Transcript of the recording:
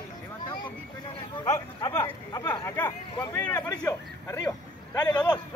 Levantá un poquito el ala. Apá, apá, acá. Juan Pedro y Aparicio, arriba. Dale los dos.